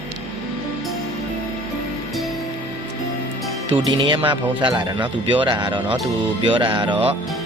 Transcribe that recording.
သူဒီနေ့မှဖုန်းဆက်လာတယ်နော်။ သူပြောတာကတော့နော်၊ သူပြောတာကတော့။